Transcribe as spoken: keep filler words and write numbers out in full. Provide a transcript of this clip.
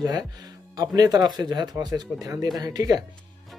जो है अपने तरफ से जो है थोड़ा सा इसको ध्यान देना है, ठीक है।